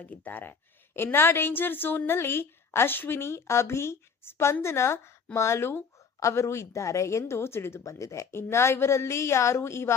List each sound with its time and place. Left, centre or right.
0.0 s a woman's voice: left
0.9 s a woman's voice: left
6.1 s a woman's voice: left
7.9 s a woman's voice: left